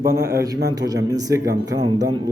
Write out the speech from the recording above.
Bana Ercüment Hocam Instagram kanalından